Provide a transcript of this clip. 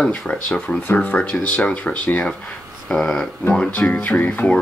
Fret. So from the 3rd fret to the 7th fret, so you have 1, 2, 3, 4,